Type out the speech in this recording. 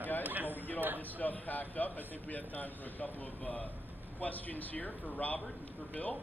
Guys, while we get all this stuff packed up, I think we have time for a couple of questions here for Robert and for Bill.